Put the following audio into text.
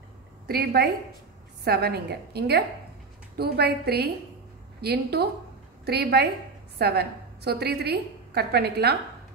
3 by 7. இங்கே 2 by 3 into 3 by 7. So 3 3 cut பண்ணிக்கலாம்.